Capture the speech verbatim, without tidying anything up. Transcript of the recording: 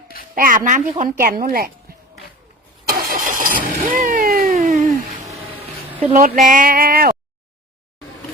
ไปอาบน้ำที่ขอนแก่นนู่นแหละ อืม ขึ้นรถแล้ว